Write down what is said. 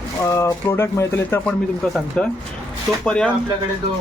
Product मेळटले ते पण मी तुमकां सांगता. तो पर्यंत आपल्याकडे जो.